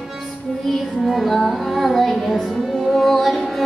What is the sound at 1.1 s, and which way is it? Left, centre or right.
Music, centre.